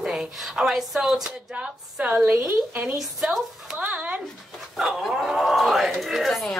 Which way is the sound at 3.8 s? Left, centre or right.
Right.